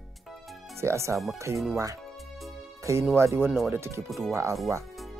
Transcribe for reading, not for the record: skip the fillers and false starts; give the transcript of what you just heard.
Sai a samu kainuwa. Kainuwa dai wannan wadda take fitowa a ruwa.